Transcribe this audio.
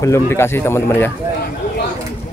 Belum dikasih teman-teman ya.